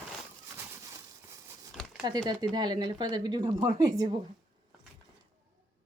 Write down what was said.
তাতে তাতে দেখালে নাহলে পরে ভিডিওটা বড় হয়ে যাবো।